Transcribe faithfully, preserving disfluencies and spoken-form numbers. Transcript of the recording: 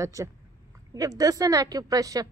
Give this an acupressure.